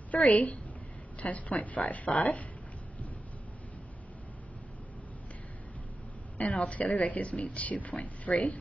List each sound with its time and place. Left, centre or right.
0.1 s a woman's voice: left
6.3 s a woman's voice: left